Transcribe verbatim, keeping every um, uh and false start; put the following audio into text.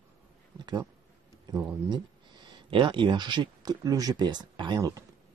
D'accord. Et vous revenez. Et là, il va chercher que le G P S, rien d'autre.